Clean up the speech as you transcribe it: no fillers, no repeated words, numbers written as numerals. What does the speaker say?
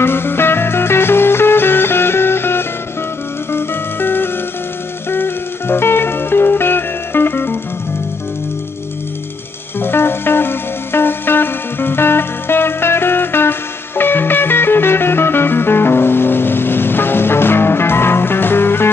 (no speech)